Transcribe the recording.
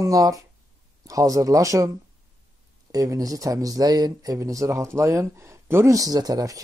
Hazırlaşın, evinizi təmizləyin, evinizi rahatlayın. Görün sizə tərəf.